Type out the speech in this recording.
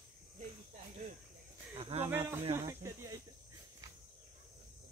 আহা না, তুমি আহাচোন।